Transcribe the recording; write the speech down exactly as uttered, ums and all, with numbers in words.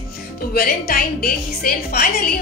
तो Valentine day की cell finally.